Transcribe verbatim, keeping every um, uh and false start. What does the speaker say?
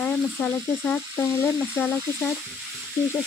मसाला के साथ, पहले मसाला के साथ, फिर।